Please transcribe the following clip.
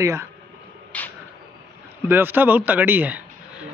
व्यवस्था बहुत तगड़ी है।